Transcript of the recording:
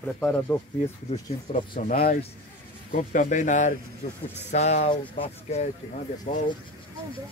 Preparador físico dos times profissionais, como também na área do futsal, basquete, handebol.